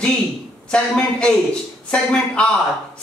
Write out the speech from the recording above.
G, segment H, segment R,